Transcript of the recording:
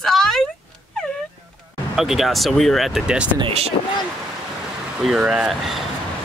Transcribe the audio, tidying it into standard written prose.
Side. Okay guys, so we are at the destination. We are at